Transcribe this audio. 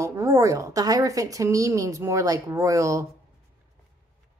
Royal. The Hierophant to me means more like royal.